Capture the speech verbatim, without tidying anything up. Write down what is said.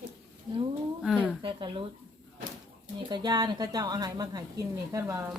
โอ้ อืม แต่แต่กะรุด นี่ก็ย่านี่เขาเจ้าอาหารมาหากินนี่คันว่า